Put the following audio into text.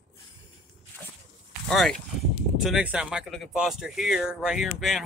All right, until next time, Michael Duncan Foster here, right here in Van.